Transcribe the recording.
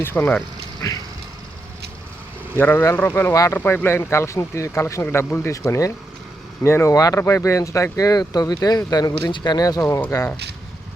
తీసుకున్నారు. 20,000 రూపాయలు water pipe line కలెక్షన్కి డబ్బులు తీసుకొని నేను వాటర్ పైప్ వేయించడానికి తవ్వితే దాని గురించి కనీసం ఒక